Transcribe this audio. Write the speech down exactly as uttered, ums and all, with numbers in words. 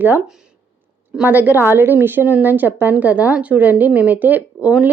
మా దగ్గర already machine ఉందని చెప్పాను కదా, చూడండి మేమైతే ఓన్లీ.